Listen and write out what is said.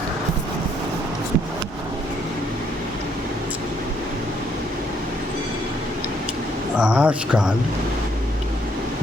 आजकाल।